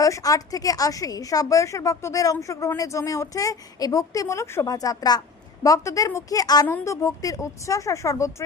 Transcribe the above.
বয়স 8 থেকে 80 সব বয়সের ভক্তদের অংশগ্রহণে জমে ওঠে এই ভক্তিমূলক শোভাযাত্রা। ভক্তদের মুখে আনন্দ, ভক্তির উচ্ছ্বাস আর সর্বত্র।